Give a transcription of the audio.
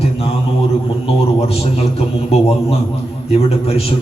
400-300 വർഷങ്ങൾക്ക് മുമ്പ് വന്ന് ഇവിടെ പരിശുദ്ധ.